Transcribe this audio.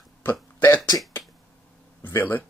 Pathetic villain.